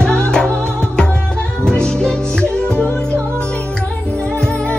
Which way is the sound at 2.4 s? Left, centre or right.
Left.